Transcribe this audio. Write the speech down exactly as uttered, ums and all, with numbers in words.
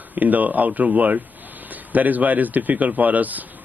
in the outer world. That is why it is difficult for us.